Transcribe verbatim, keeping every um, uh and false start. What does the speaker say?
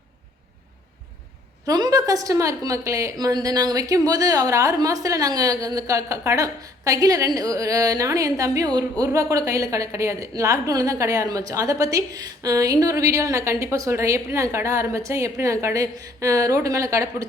ரொம்ப கஷ்டமாக இருக்குது மக்களே. அந்த நாங்கள் வைக்கும்போது அவர் ஆறு மாதத்துல நாங்கள் அந்த க க- கடை கையில் ரெண்டு, நானும் என் தம்பியும் ஒரு ஒரு ரூபா கூட கையில் கடை கிடையாது. லாக்டவுனில் தான் கடை ஆரம்பித்தோம். அதை பற்றி இன்னொரு வீடியோவில் நான் கண்டிப்பாக சொல்கிறேன், எப்படி நான் கடை ஆரம்பித்தேன், எப்படி நான் கடை ரோடு மேலே கடை பிடிச்சேன்.